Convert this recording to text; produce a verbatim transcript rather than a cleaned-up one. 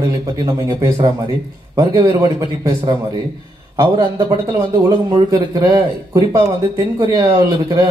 பற்றி நம்ம இங்கே பேசுகிற மாதிரி, வர்க்க வேறுபாடு பற்றி பேசுகிற மாதிரி, அவர் அந்த படத்தில் வந்து உலகம் முழுக்க இருக்கிற, குறிப்பாக வந்து தென்கொரியாவில் இருக்கிற.